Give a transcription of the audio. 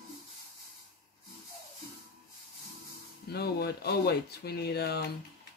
No wood. Oh wait, we need.